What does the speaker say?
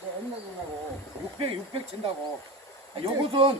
얼마 주냐고. 600 친다고. 아, 요것은.